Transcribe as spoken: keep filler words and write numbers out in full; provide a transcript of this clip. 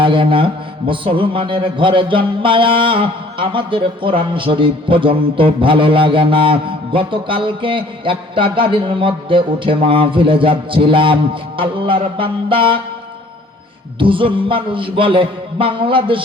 লাগে না। মুসলমানের ঘরে জন্মায়া আমাদের কোরআন শরীফ পর্যন্ত ভালো লাগে না। গতকালকে একটা গাড়ির মধ্যে উঠে মাহফিলে যাচ্ছিলাম, আল্লাহর বান্দা দুজন মানুষ বলে বাংলাদেশ।